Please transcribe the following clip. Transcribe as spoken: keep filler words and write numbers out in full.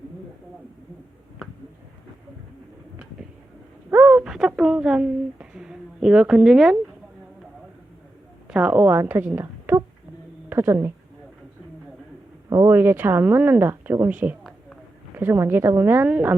어, 파닥풍선. 이걸 건들면, 자, 오, 안 터진다. 톡! 터졌네. 오, 이제 잘 안 묻는다. 조금씩. 계속 만지다 보면 안